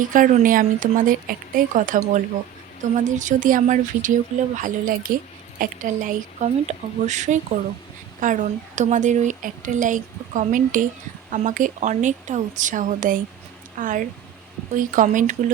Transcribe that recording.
এই কারণে আমি তোমাদের একটাই কথা বলবো, তোমাদের যদি আমার ভিডিওগুলো ভালো লাগে একটা লাইক কমেন্ট অবশ্যই করো, কারণ তোমাদের ওই একটা লাইক বা কমেন্টে আমাকে অনেকটা উৎসাহ দেয়। আর ওই কমেন্টগুলো।